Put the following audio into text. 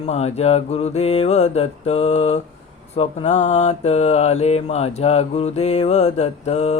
माझ्या गुरुदेव दत्त, स्वप्नात आले माझ्या गुरुदेव दत्त.